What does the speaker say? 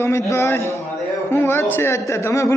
અમિતભાઈ, શું વાત છે, આજ તો તમે?